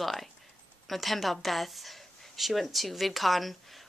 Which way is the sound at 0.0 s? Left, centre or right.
Centre.